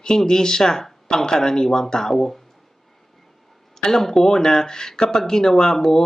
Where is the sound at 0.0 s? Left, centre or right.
Left.